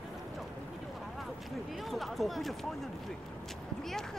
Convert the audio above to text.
走回去就完了。对，走回去方向的对。别喝。